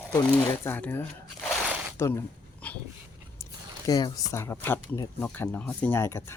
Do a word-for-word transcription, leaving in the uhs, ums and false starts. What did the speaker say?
ต้นนี้เด้อจ้าเด้อ ต้น แก้วสารพัดนึกเนาะค่ะเนาะเฮาสิย้ายกระถ